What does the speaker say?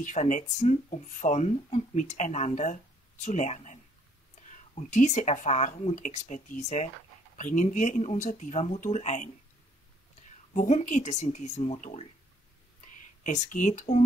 Sich vernetzen, um von und miteinander zu lernen. Und diese Erfahrung und Expertise bringen wir in unser DIVA-Modul ein. Worum geht es in diesem Modul? Es geht um